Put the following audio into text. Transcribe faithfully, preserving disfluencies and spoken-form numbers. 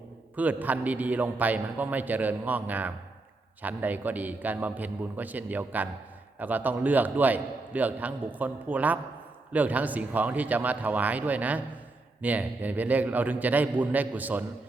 พืชพันธุ์ดีๆลงไปมันก็ไม่เจริญงอกงาม ชั้นใดก็ดีการบำเพ็ญบุญก็เช่นเดียวกันแล้วก็ต้องเลือกด้วยเลือกทั้งบุคคลผู้รับเลือกทั้งสิ่งของที่จะมาถวายด้วยนะ เนี่ยเป็นเลขเราถึงจะได้บุญได้กุศล